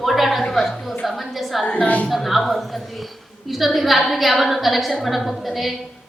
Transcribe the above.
ಓಡಾಡೋದು ಅಷ್ಟು ಸಮಂಜಸ ಅಲ್ಲ ಅಂತ ನಾವು ಅನ್ಕೊಂತೀವಿ. ಇಷ್ಟೊತ್ತಿಗೆ ರಾತ್ರಿಗೆ ಯಾವನ್ನ ಕಲೆಕ್ಷನ್ ಮಾಡಕ್ ಹೋಗ್ತಾನೆ.